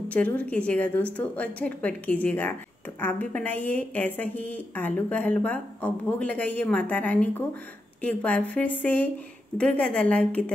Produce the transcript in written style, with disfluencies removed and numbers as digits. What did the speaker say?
ज़रूर कीजिएगा दोस्तों, और झटपट कीजिएगा। तो आप भी बनाइए ऐसा ही आलू का हलवा और भोग लगाइए माता रानी को। एक बार फिर से दुर्गा द लाइव की।